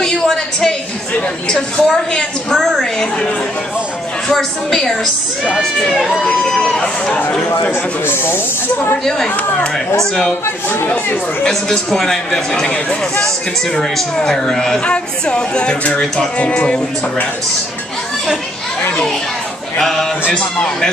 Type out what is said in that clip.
You want to take to Four Hands Brewery for some beers. That's what we're doing. All right. So, as of this point, I'm definitely taking into consideration their very thoughtful poems and raps. As